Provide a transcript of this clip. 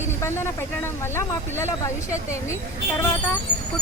ఈ నిబంధన పెట్టడం వల్ల మా పిల్లల భవిష్యత్ ఏమి, తర్వాత.